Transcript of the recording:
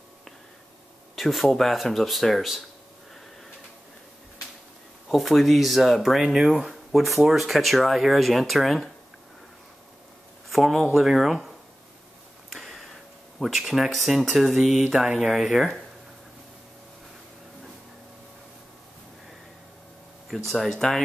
Two full bathrooms upstairs. Hopefully these brand new wood floors catch your eye here as you enter in. Formal living room, which connects into the dining area here. Good sized dining.